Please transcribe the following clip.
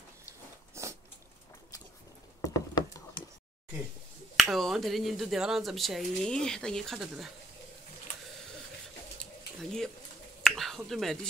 ཨོ་དེ་རིང་བརྙན་ཐུང་དེ་ག་རང་ཙམ་བྱས་ཡིན། ད་ངས་ཁ་ད་དེ་ད། ད་ངས་ཧོབ་ཏུ་མེད་དེ།